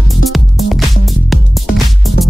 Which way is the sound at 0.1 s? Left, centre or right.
Centre.